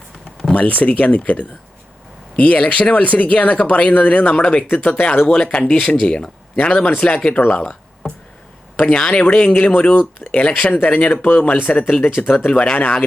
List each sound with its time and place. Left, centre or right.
0.5 s speech: left
7.6 s a sound: centre
8.9 s speech: centre
9.3 s speech: left
10.4 s speech: left
12.7 s speech: left